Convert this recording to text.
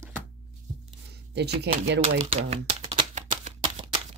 That you can't get away from.